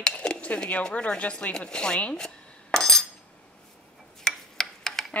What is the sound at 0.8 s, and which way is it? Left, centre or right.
Speech, centre.